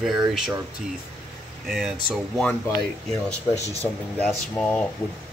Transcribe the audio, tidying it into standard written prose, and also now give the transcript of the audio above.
Very sharp teeth. And so one bite, you know, especially something that small, would